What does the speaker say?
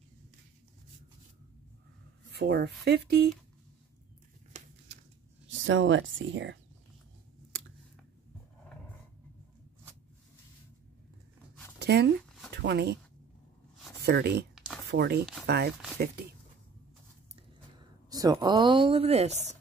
450. So let's see here. 10, 20, 30, 40, 5, 50. So all of this